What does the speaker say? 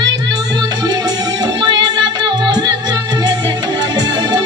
তো বুঝি মায়ের আদর চোখে দেখলাম না।